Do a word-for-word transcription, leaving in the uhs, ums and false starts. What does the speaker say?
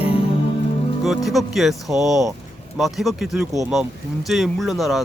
그 태극기에서 막 태극기 들고 막 문재인 물러나라.